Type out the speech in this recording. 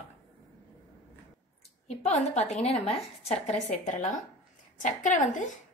இப்போ வந்து பார்த்திங்கன்னா நம்ம சர்க்கரை சேர்த்துடலாம். சர்க்கரை வந்து